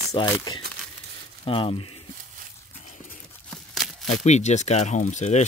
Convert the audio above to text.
Like we just got home, so there's